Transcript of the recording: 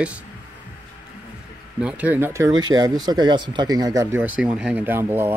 Not terribly shabby. Looks like I got some tucking I got to do. I see one hanging down below.